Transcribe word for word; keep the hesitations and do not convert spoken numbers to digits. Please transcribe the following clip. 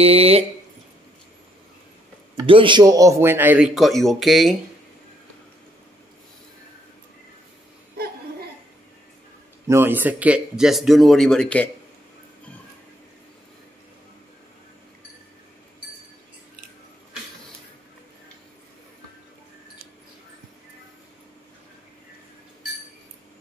Don't show off when I record you, okay? No, it's a cat. Just don't worry about the cat.